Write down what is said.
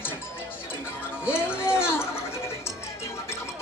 Yeah.